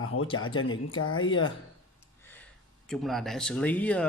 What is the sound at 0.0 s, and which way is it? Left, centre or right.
Speech, left.